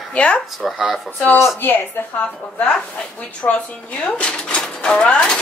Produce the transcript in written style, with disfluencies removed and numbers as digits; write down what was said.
Yeah? So half of this. Yes, the half of that. We trust in you. All right.